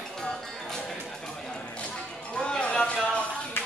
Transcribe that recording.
Give it up, y'all.